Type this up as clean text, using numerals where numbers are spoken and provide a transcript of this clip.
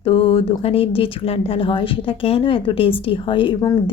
তো দোকানের যে ছোলার ডাল হয় সেটা কেন এত টেস্টি হয় এবং